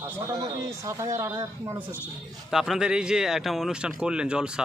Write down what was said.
মোটামুটি 7,000 8,000 মানুষ এসেছিল। তা আপনাদের এই যে একটা অনুষ্ঠান করলেন জলসা।